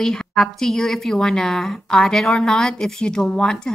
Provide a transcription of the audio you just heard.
Up to you if you want to add it or not. If you don't want to